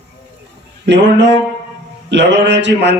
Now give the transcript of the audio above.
निवडणूक लढवण्याची.